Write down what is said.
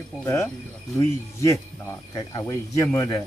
145 နီၤ, အဝဲ 5 မၢဒီး